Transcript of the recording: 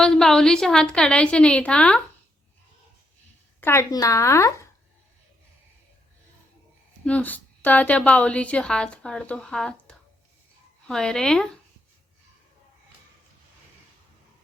बाहुलीचे हात काढायचे नाहीत. हा, काढणार नुसता त्या बाहुलीचे हात काढतो हात. होय रे.